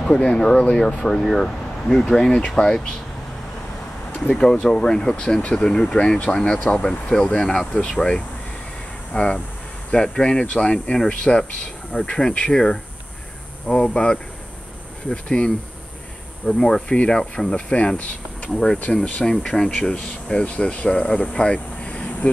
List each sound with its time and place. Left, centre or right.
0.0 s speech: left
1.2 s speech: centre
2.1 s speech: centre
4.2 s speech: centre
5.9 s speech: left
9.1 s speech: left